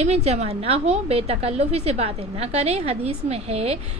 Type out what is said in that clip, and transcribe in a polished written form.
में जमा ना हो, बेतकल्लुफ़ी से बातें ना करें। हदीस में है।